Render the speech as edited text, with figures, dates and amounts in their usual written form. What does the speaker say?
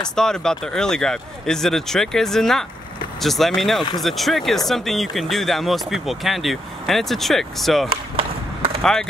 Thought about the early grab. Is it a trick? Is it not? Just let me know, because a trick is something you can do that most people can't do, and it's a trick. So, all right.